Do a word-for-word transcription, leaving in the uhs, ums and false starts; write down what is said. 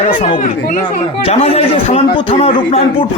সামগ্রী। জানা যায় যে সালানপুর থানা রূপনারায়ণপুর।